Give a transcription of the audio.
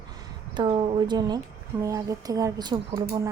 তো ওই জন্যে আমি আগের থেকে আর কিছু বলবো না।